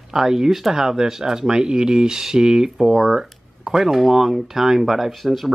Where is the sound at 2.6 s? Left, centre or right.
Centre.